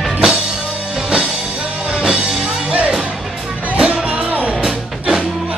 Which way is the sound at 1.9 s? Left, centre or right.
Right.